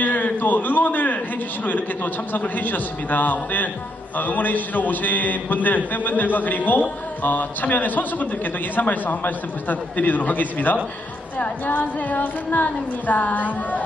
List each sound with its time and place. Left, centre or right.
0.0 s a man's voice: left